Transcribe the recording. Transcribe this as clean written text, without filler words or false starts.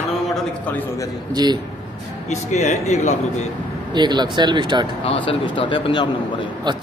Model 41 हो गया जी। जी। इसके है 1 लाख रुपए। 1 लाख, self start. हाँ, सेल्फ स्टार्ट है, पंजाब नंबर है। अच्छा।